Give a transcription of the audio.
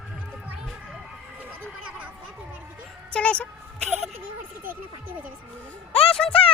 চলে এসো। এ শুনছো?